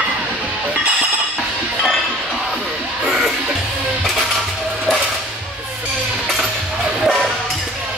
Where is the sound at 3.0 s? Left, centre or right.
Centre.